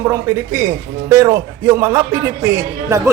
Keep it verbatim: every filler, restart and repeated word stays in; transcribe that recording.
P D P. Pero yung mga P D P na gusto